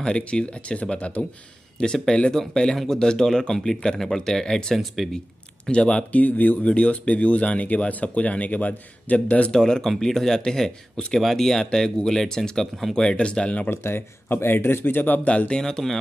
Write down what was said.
हर एक चीज़ अच्छे से बताता हूँ। जैसे पहले हमको $10 कंप्लीट करने पड़ते हैं एडसेंस पे भी। जब आपकी वीडियोस पे व्यूज़ आने के बाद, सब कुछ आने के बाद, जब $10 कंप्लीट हो जाते हैं, उसके बाद ये आता है गूगल एडसेंस का, हमको एड्रेस डालना पड़ता है। अब एड्रेस भी जब आप डालते हैं ना, तो मैं